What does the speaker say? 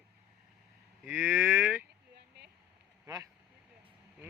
เฮ้ย นะ